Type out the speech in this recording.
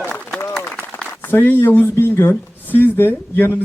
Sayın Yavuz Bingöl, siz de yanınızda.